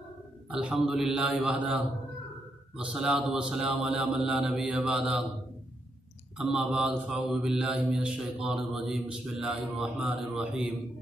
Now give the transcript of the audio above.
الحمد لله وحده والصلاة والسلام على من لا نبي بعده، أما بعد، فأعوذ بالله من الشيطان الرجيم، بسم الله الرحمن الرحيم۔